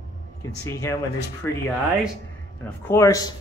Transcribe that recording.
You can see him and his pretty eyes. And of course,